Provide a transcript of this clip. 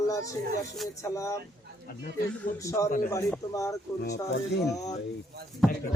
আল্লাহর সিংহাসনে সালাম। কোন শহরে বাড়ি তোমার, কোন শহরে ঘর?